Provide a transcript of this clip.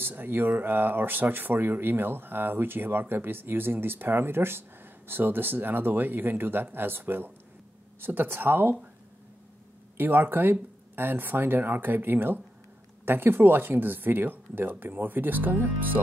Your or search for your email which you have archived is using these parameters. So this is another way you can do that as well. So that's how you archive and find an archived email. Thank you for watching this video. There will be more videos coming up. So.